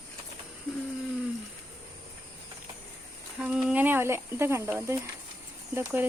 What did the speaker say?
അങ്ങനെ അവലെ ഇത് കണ്ടോ, ഇതൊക്കെ ഒരു